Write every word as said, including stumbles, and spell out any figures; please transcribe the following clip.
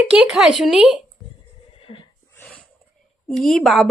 কে খায় শুনি? ই বাবা।